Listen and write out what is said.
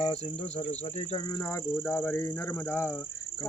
Sindhu Saraswati च यमुना गोदावरी नर्मदा।